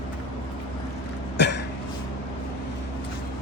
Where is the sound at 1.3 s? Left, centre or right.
Left.